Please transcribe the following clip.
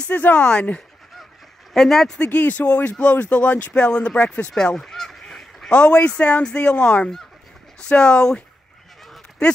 Is on. And that's the geese who always blows the lunch bell and the breakfast bell. Always sounds the alarm. So this